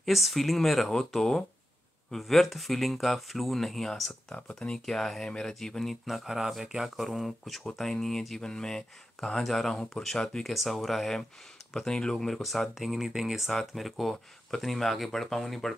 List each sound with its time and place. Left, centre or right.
0.0 s speech: centre
4.3 s speech: centre
4.7 s speech: centre
6.0 s speech: centre
8.4 s speech: centre